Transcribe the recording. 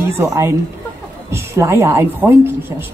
Wie so ein Schleier, ein freundlicher.